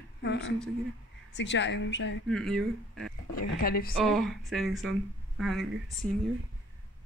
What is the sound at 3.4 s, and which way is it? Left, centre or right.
Speech, left.